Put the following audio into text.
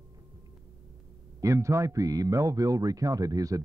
In Typee, Melville recounted his